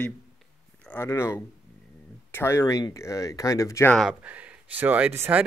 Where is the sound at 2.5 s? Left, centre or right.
Left.